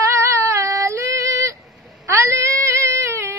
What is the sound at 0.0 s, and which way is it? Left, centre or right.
Female singing, right.